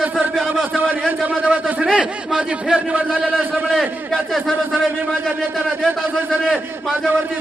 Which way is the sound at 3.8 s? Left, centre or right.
Centre.